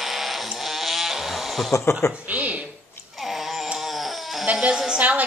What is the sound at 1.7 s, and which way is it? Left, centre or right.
Speech, left.